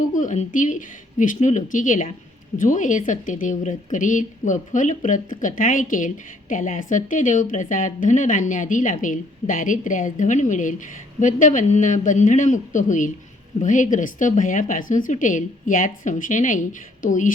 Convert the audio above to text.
अंती विष्णुलोकी गेला. जो हे सत्यदेव व्रत करील व फलप्रद कथा ऐकेल त्याला सत्यदेव प्रसाद धनधान्यादी लाभेल, दारिद्र्यास धन मिळेल, बंधनमुक्त होईल, भयग्रस्त भयापासून सुटेल, यात संशय नाही. तो.